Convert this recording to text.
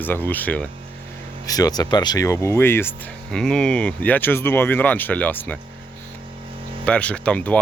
Заглушили. Все, це перший його був виїзд. Ну, я щось думав, він раніше лясне. Перших там два.